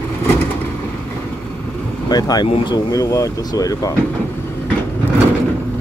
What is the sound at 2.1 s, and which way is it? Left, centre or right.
Speech, left.